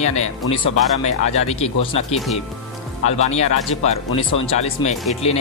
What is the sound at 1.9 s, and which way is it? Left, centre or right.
Speech, centre.